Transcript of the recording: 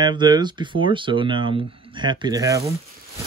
Have those before, so now I'm happy to have them.